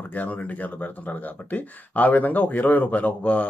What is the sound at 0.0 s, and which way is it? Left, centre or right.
Speech, left.